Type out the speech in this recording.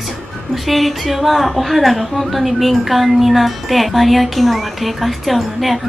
もう生理中はお肌が本当に敏感になってバリア機能が低下しちゃうので、